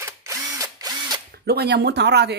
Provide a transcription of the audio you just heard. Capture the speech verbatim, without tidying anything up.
Lúc anh em muốn tháo ra thì.